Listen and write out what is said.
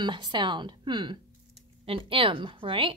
sound. An M, right?